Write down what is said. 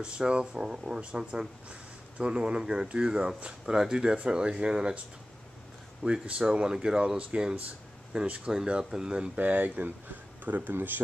Shelf or something. Don't know what I'm going to do though. But I do definitely here in the next week or so want to get all those games finished, cleaned up, and then bagged and put up in the shelf.